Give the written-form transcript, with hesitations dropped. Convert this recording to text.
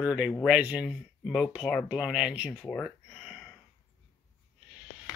Ordered a resin Mopar blown engine for it.